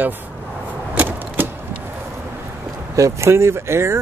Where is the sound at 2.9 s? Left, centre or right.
Right.